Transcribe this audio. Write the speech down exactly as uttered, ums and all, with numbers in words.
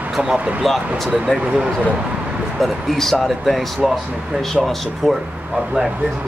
Come off the block into the neighborhoods of the, of the east side of things, Slauson and Crenshaw, and support our black business.